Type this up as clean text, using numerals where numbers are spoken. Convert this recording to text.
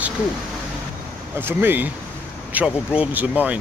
It's cool. And for me, travel broadens the mind.